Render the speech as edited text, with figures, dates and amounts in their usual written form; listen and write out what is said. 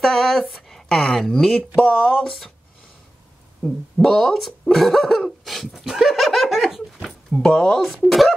And meatballs. Balls. Balls.